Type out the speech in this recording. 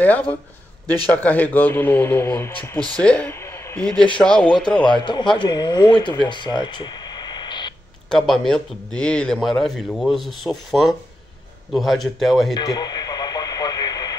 Leva, deixar carregando no tipo C e deixar a outra lá. Então é um rádio muito versátil. O acabamento dele é maravilhoso. Sou fã do Radtel RT.